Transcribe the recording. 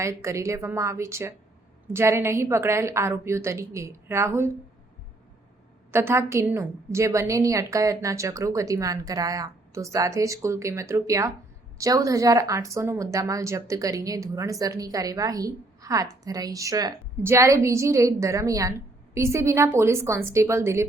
કરી લેવામાં આવી છે. જ્યારે નહીં પકડાયેલ આરોપીઓ તરીકે રાહુલ તથા કિન્નુ, જે બંનેની અટકાયતના ચક્રો ગતિમાન કરાયા, તો સાથે જ કુલ કિંમત રૂપિયા 14,800નો મુદ્દામાલ જપ્ત કરીને ધોરણસરની કાર્યવાહી હાથ ધરાઈ છે. જ્યારે બીજી રેડ દરમિયાન પીસીબીના પોલીસ કોન્સ્ટેબલ દિલીપ.